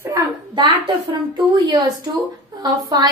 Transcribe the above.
From 2 years to 5.